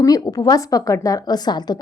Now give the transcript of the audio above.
तुम्ही उपवास पकडणार असाल तर.